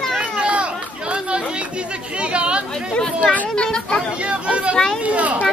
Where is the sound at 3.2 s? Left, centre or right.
Left.